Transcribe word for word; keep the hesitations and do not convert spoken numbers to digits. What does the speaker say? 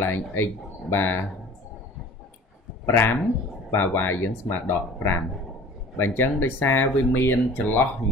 លែង x បាទប្រាំបាទ y យើងស្មើដកប្រាំបាទអញ្ចឹងដោយសារវាមានចន្លោះ។